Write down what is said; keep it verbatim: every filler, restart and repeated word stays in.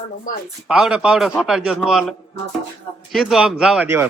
પાવડે પાવડે સોટાડી દો, ન હાલે? સીધું આમ જવા દેવાય.